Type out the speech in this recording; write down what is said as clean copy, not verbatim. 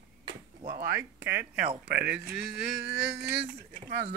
Well, I can't help it. It must